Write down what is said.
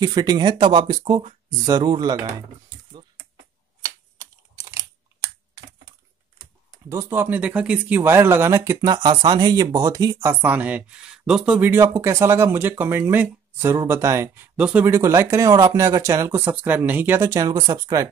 की फिटिंग है तब आप इसको ज़रूर लगाएं। दोस्तों आपने देखा कि इसकी वायर लगाना कितना आसान है, ये बहुत ही आसान है। दोस्तों वीडियो आपको कैसा लगा मुझे कमेंट में ज़रूर बताएं। दोस्तों वीडियो को लाइक करें और आपने अगर चैनल को सब्सक्राइब नहीं किया तो चैनल को सब्सक्राइब।